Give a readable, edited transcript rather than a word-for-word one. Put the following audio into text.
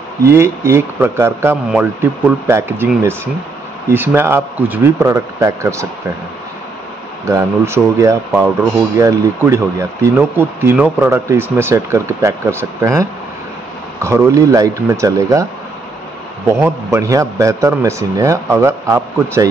ये एक प्रकार का multiple packaging machine, इसमें आप कुछ भी प्रोडक्ट पैक कर सकते हैं। ग्रैनुल्स हो गया, पाउडर हो गया, लिक्विड हो गया, तीनों को तीनों प्रोडक्ट इसमें सेट करके पैक कर सकते हैं। घरेलू लाइट में चलेगा। बहुत बढ़िया बेहतर मशीन है। अगर आपको चाहिए।